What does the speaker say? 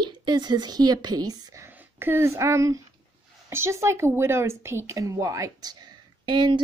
Is his hairpiece, because it's just like a widow's peak in white, and